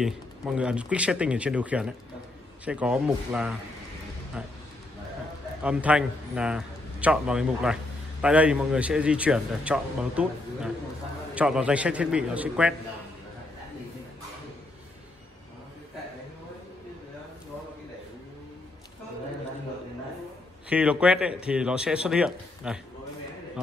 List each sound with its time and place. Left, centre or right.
0.0 s a man's voice: centre
5.6 s a man's voice: centre
20.7 s a man's voice: centre